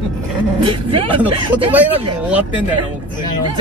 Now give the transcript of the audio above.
言葉選びも終わってんだよな、もう普通に。